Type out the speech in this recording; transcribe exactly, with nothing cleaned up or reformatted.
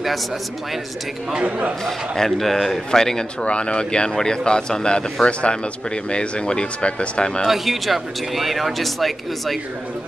That's, that's the plan, is to take him out. And uh, fighting in Toronto again, what are your thoughts on that? The first time it was pretty amazing. What do you expect this time out? A huge opportunity, you know, just like it was like.